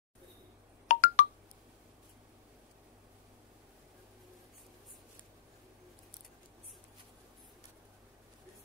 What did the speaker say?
(no speech)